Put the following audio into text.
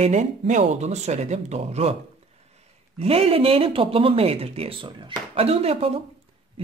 L'nin M olduğunu söyledim. Doğru. L ile N'nin toplamı M'dir diye soruyor. Hadi onu da yapalım.